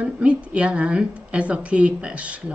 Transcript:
Mit jelent ez a képeslap?